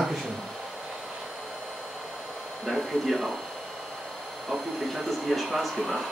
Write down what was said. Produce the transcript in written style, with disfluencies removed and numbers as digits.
Dankeschön. Danke dir auch. Hoffentlich hat es dir Spaß gemacht.